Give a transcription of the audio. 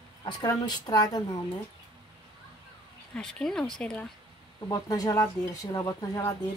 Acho que ela não estraga não, né? Acho que não, sei lá. Eu boto na geladeira, chega lá, eu boto na geladeira.